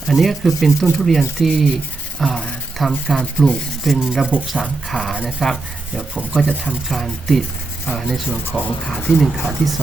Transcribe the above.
อันนี้ก็คือเป็นต้นทุเรียนที่ ทำการปลูกเป็นระบบ3ขานะครับ เดี๋ยวผมก็จะทำการติด ในส่วนของขาที่ 1 ขาที่